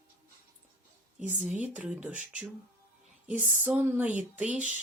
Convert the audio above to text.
Із вітру й дощу, із сонної тиші.